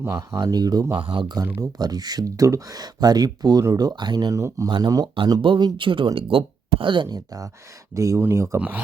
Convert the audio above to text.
మహానీయుడు, మహాగణుడు, పరిశుద్ధుడు, పరిపూర్ణుడు. ఆయనను మనము అనుభవించేటువంటి గొప్ప ధన్యత దేవుని యొక్క.